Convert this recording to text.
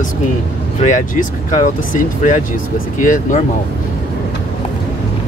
Com freio a disco e calota sem freio a disco. Essa aqui é normal.